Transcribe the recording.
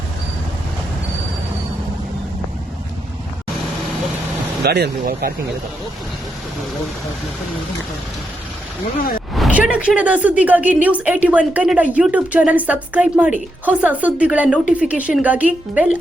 ಗಾಡಿ ಅಲ್ಲಿ ಪಾರ್ಕಿಂಗ್ ಇದೆ. ಕ್ಷಣ ಕ್ಷಣದ ಸುದ್ದಿಗಾಗಿ News 81 Kannada YouTube channel subscribe ಮಾಡಿ. ಹೊಸ ಸುದ್ದಿಗಳ ನೋಟಿಫಿಕೇಶನ್ಗಾಗಿ ಬೆಲ್.